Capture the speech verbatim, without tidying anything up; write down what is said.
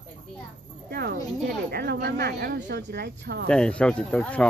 Để sau chỉ tôi cho.